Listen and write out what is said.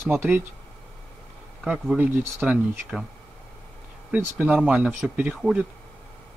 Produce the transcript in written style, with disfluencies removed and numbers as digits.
Смотреть, как выглядит страничка. В принципе, нормально все переходит.